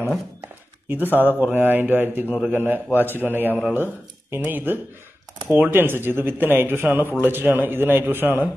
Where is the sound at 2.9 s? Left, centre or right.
Left.